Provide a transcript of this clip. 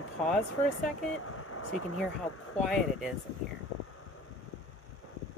Pause for a second so you can hear how quiet it is in here.